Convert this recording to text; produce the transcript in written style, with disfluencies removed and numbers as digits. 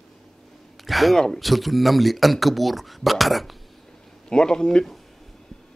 Dégg nga wax bi? Surtout nam li Ankabuur, Baqara. Moo tax nit.